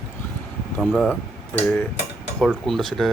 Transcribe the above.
তো আমরা ফল্ট কোনটা সেটা।